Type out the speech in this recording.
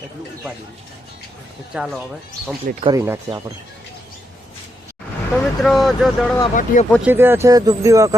એટલું ઉપાધિ. તો ચાલો, હવે કમ્પ્લીટ કરી નાખીએ આપણે. તો મિત્રો, જો દળવા પાટીએ પહોંચી ગયા છે ધૂપદીવા.